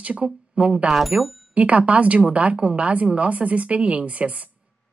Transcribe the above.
Moldável e capaz de mudar com base em nossas experiências.